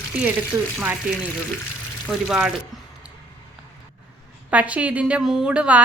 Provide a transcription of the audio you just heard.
വെട്ടിയെടുത്ത് മാറ്റുകയാണ് ചെയ്തത് ഒരുപാട്. പക്ഷേ ഇതിന്റെ മൂട്.